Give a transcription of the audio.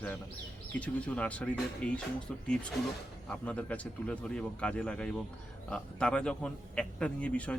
যায় না। কিছু কিছু নার্সারিদের এই সমস্ত টিপসগুলো আপনাদের কাছে তুলে ধরি এবং কাজে লাগাই, এবং তারা যখন একটা নিয়ে বিষয়।